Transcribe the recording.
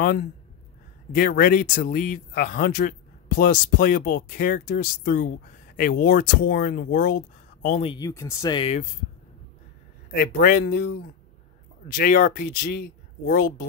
Get ready to lead 100 plus playable characters through a war-torn world only you can save. A brand new JRPG world.